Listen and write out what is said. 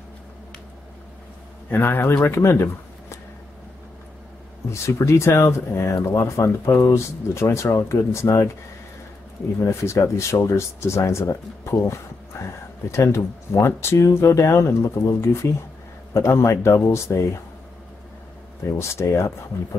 And I highly recommend him. He's super detailed and a lot of fun to pose. The joints are all good and snug. Even if he's got these shoulders designs that pull, they tend to want to go down and look a little goofy. But unlike doubles, they will stay up when you put